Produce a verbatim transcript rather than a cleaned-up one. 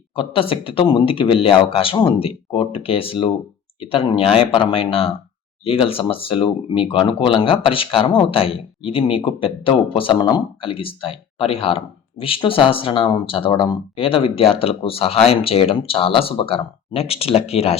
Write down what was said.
కొత్త శక్తితో ముందుకు వెళ్లే అవకాశం ఉంది. కోర్టు కేసులు, ఇతర న్యాయపరమైన లీగల్ సమస్యలు మీకు అనుకూలంగా పరిష్కారం అవుతాయి. ఇది మీకు పెద్ద ఉపశమనం కలిగిస్తాయి. పరిహారం: విష్ణు సహస్రనామం చదవడం, పేద విద్యార్థులకు సహాయం చేయడం చాలా శుభకరం. నెక్స్ట్ లక్కీ రాశి.